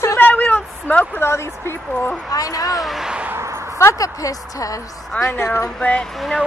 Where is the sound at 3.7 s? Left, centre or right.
Left.